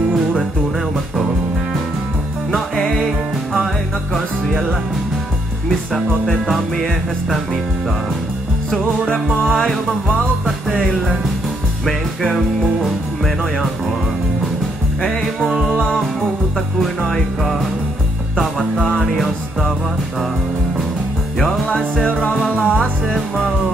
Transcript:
Suuret unelmat on. No ei ainakaan siellä, missä otetaan miehestä mittaa. Suuren maailman valtateille, menkö muut menojaan vaan. Ei mulla oo muuta kuin aikaa, tavataan jos tavataan. Jollain seuraavalla asemalla.